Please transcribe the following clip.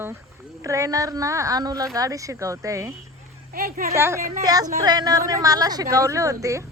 Trainer ना अनुला गाडी शिकवते. त्याच ट्रेनरने मला शिकवले होते.